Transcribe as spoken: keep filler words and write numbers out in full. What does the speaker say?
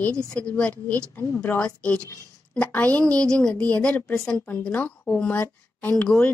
Age, Silver Age and Bronze Age. இந்த iron ஏஜுங்கிறது எதை represent பண்ணுதுன்னா Homer and gold.